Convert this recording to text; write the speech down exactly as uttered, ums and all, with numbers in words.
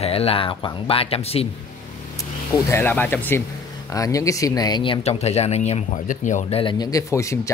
Thể là khoảng ba trăm sim. Cụ thể là ba trăm sim. À, những cái sim này anh em trong thời gian anh em hỏi rất nhiều. Đây là những cái phôi sim trắng.